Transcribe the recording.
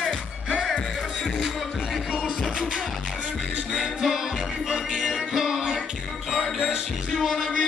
Hey, I see you up to be cool, so you got. She wanna be.